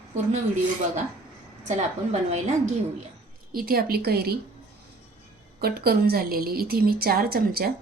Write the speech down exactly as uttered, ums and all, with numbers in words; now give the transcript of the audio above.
पूर्ण व्हिडिओ बघा. चला आपण बनवायला घेऊया. इथे आपली कैरी कट करून झालेली. इथे मी चार चमचा.